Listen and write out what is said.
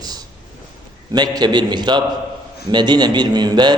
Mekke bir mihrap, Medine bir minber.